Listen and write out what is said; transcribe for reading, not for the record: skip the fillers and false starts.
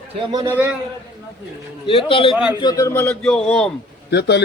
છે મન હવે 43 75માં લખજો ઓમ. 43.